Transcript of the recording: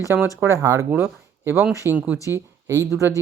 চামচ করে হাড় গুঁড়ো এবং শিংকুচি, এই দুটো।